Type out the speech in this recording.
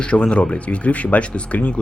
Що вони роблять? І відкривши, бачите скриньку.